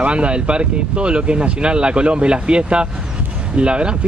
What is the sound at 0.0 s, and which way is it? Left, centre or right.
Speech, right.